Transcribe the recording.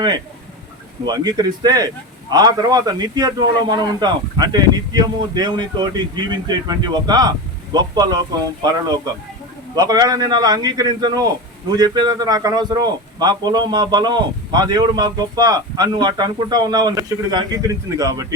నువ్వు అంగీకరిస్తే ఆ తర్వాత నిత్యత్వంలో మనం ఉంటాం. అంటే నిత్యము దేవునితోటి జీవించేటువంటి ఒక గొప్ప లోకం పరలోకం. ఒకవేళ నేను అలా అంగీకరించను, నువ్వు చెప్పేదంతా నాకు అనవసరం, మా కులం మా బలం, మా దేవుడు మాకు గొప్ప అని నువ్వు అట్టు అనుకుంటా ఉన్నావు అని రక్షకుడిగా అంగీకరించింది కాబట్టి.